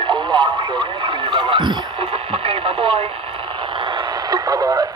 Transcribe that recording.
Good luck, 73, bye-bye. Okay, bye-bye. Bye-bye.